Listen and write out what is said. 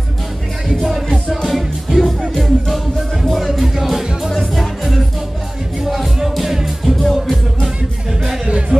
You find your side, you can use those as a quality guide. Understanding and somebody you are smoking. The dog is a plastic, the better.